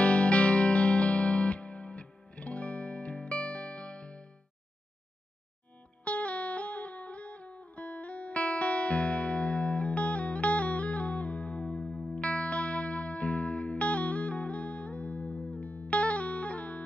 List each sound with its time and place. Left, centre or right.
0.0 s music: left
6.0 s music: left